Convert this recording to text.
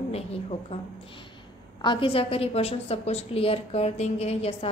नहीं होगा। आगे जाकर ये पर्सन सब कुछ क्लियर कर देंगे या।